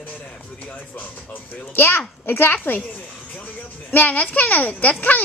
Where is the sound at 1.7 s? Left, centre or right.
Left.